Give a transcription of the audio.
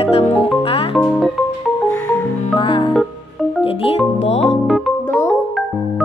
Ketemu A, ma. Jadi do. Do.